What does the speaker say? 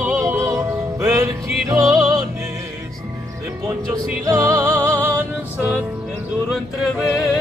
Ver jirones de ponchos y lanzas, el duro entrevero.